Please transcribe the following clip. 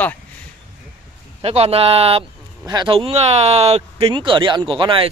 Rồi. Thế còn hệ thống kính cửa điện của con này.